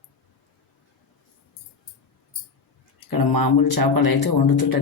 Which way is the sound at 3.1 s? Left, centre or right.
Left.